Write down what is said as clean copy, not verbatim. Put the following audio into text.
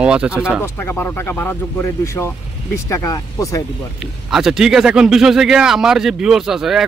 ও আচ্ছা আচ্ছা। আমরা 10 টাকা 12 টাকা ভাড়া যোগ করে 220 টাকা পৌঁছায় দিব আর কি। আচ্ছা ঠিক আছে। এখন বিষয় হচ্ছে গিয়ে আমার যে ভিউয়ার্স আছে,